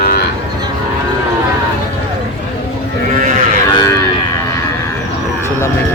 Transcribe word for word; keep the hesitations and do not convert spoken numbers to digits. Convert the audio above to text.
দেখছিলাম।